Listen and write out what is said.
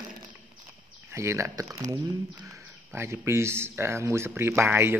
ហើយយើងដាក់ទឹកឃ្មុំប្រហែលជា2 1ស្លាបព្រាបាយ។